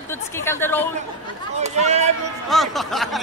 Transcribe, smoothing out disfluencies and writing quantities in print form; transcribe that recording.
Dudski Calderon. Oh, yeah!